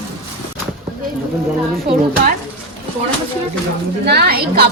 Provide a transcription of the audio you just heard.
সরু পাড় না এই।